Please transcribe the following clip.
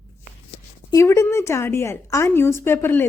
ഇവിടുന്ന് ചാടിയാൽ ആ ന്യൂസ് പേപ്പറിൽ.